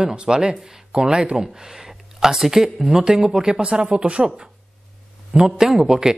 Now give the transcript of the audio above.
Buenos, ¿vale? Con Lightroom. Así que no tengo por qué pasar a Photoshop. No tengo por qué.